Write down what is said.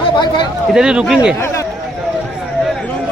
इधर ही रुकेंगे।